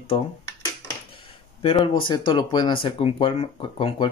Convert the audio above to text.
Pero el boceto lo pueden hacer con cualquier.